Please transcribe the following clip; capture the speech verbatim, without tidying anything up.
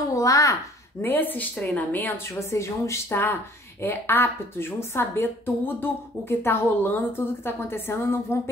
Lá, nesses treinamentos, vocês vão estar é, aptos, vão saber tudo o que tá rolando, tudo o que tá acontecendo, não vão